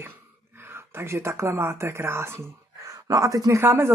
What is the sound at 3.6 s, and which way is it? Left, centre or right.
Speech, right.